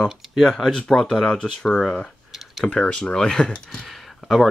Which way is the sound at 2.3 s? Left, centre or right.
Centre.